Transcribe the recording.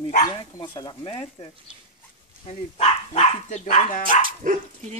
Met bien, commence à la remettre. Allez, une petite tête de renard. Il est